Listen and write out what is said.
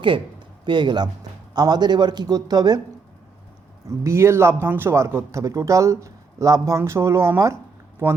ওকে, পেয়ে গেলাম। আমাদের এবার কি করতে হবে? বি এর লভ্যাংশ বার করতে হবে। টোটাল লভ্যাংশ হলো আমার।